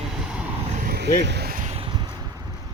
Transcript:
Wait.